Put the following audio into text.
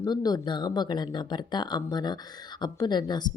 11 ನಾಮಗಳನ್ನು ಬರ್ತಾ ಅಮ್ಮನನ್ನು.